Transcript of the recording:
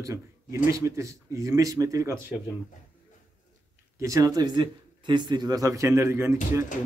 25 metre, 25 metrelik atış yapacağım ben. Geçen hafta bizi test ediyorlar. Tabii kendileri de güvendikçe.